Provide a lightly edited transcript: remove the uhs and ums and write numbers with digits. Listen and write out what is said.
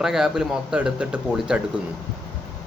ഗ്യാപ്പിൽ മൊത്തം എടുത്തിട്ട് പൊളിച്ചടുക്കുന്നു.